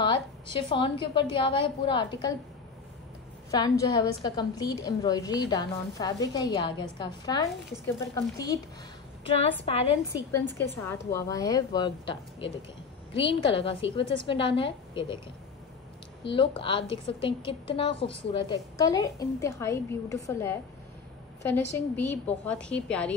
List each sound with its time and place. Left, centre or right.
0.0 s a woman's voice: left
3.5 s a woman's voice: centre
9.3 s a woman's voice: left
10.6 s a woman's voice: centre
16.3 s a woman's voice: left; by 23.1 s centre